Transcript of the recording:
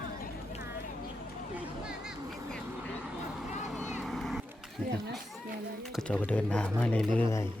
นะครับ ก็เจ้าก็เดินหน้ามาเรื่อยๆ